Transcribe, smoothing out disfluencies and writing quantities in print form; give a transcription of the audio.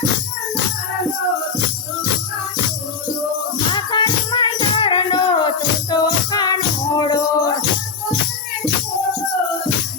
માખણ મંડળનો તું તો કાનુડો.